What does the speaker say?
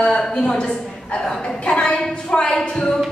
You know, just can I try to